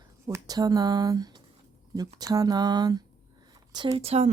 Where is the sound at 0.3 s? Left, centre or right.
Centre.